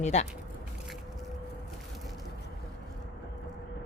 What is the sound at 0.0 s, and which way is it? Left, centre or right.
Speech, left.